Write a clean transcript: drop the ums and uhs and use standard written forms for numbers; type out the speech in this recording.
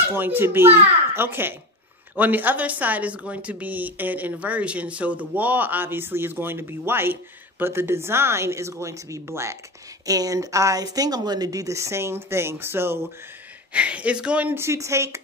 Going to be, okay. On the other side is going to be an inversion. So the wall obviously is going to be white, but the design is going to be black. And I think I'm going to do the same thing. So it's going to take